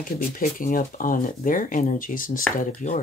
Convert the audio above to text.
I could be picking up on their energies instead of yours.